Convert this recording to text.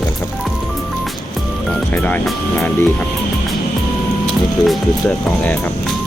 กันครับ ก็ใช้ได้ครับงานดีครับ นี่คือฟิลเตอร์กรองแอร์ครับ